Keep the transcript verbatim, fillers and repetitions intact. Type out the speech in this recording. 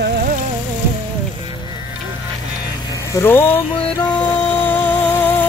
रोम रोम।